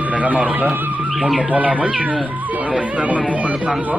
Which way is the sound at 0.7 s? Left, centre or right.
Right.